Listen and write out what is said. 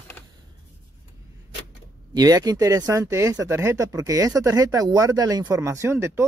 Y vea qué interesante esta tarjeta, porque esta tarjeta guarda la información de todo.